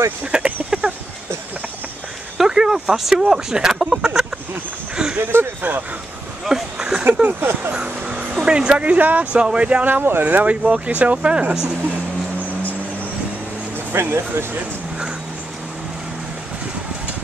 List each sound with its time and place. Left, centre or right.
0.2 s speech: right
0.7 s a sound: centre
2.3 s speech: centre
4.9 s a sound: centre
5.2 s speech: right
6.4 s a sound: centre
7.2 s speech: right
7.7 s vehicle: right
8.4 s speech: centre
9.8 s speech: right
10.4 s speech: right
13.9 s speech: right